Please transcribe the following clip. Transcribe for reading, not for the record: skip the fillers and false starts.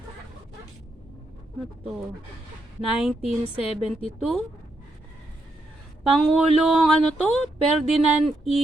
Ano to? 1972. Pangulong ano to? Ferdinand E.